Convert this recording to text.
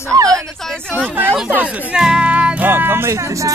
Não, vamos fazer. Ó, calma aí, deixa.